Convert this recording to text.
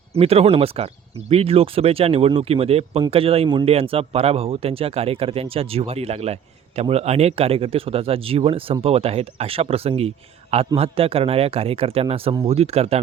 मित्र हो, नमस्कार. बीड लोकसभेच्या निवडणुकीमध्ये पंकजाताई मुंडे यांचा पराभव त्यांच्या कार्यकर्त्यांच्या जिव्हारी लागला आहे. त्यामुळे अनेक कार्यकर्ते स्वतःचा जीवन संपवत आहेत. अशा प्रसंगी आत्महत्या करणाऱ्या कार्यकर्त्यांना संबोधित करताना.